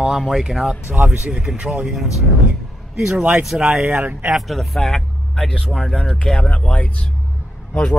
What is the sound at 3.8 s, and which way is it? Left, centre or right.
Speech, right.